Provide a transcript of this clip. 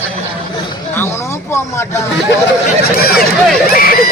அவனும் போக மாட்டான்.